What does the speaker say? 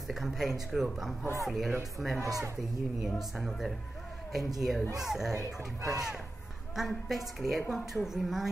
The campaigns group and hopefully a lot of members of the unions and other NGOs putting pressure. And basically I want to remind